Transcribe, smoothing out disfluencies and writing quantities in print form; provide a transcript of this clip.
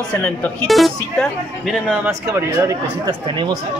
En Antojitos Zita, miren nada más qué variedad de cositas tenemos aquí.